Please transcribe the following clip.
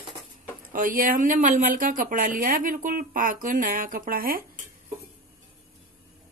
और ये हमने मलमल का कपड़ा लिया है, बिल्कुल पाक नया कपड़ा है।